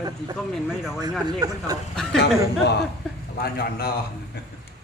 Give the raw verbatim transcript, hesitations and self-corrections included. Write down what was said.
สิคอมเมนต์ไม่ดอกว่าย้อนเลขมันเขา ครับผมพ่อบ้านย้อนรอ